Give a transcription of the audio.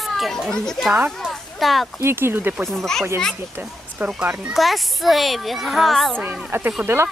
Так. Так. І які люди потім виходять звідти з перукарні? Красиві, гарні. Красиві. А ти ходила в